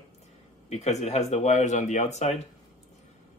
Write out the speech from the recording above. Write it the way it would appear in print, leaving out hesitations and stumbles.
because it has the wires on the outside.